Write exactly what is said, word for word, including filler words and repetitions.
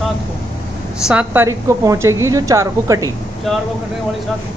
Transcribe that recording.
सात को। सात तारीख को पहुंचेगी, जो चार को कटी। चार को कटने वाली सात को।